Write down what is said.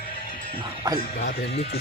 দাঁত এমনি।